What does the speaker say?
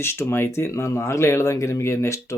ಇಷ್ಟು ಮಾಹಿತಿ ನಾನು ಆಗಲೇ ಹೇಳ್ದಂಗೆ ನಿಮಗೆ ನೆಕ್ಸ್ಟ್.